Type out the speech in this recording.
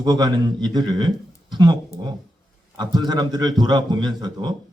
죽어가는 이들을 품었고 아픈 사람들을 돌아보면서도.